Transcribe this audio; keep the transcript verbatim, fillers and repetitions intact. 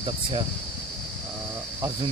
अध्यक्ष अर्जुन।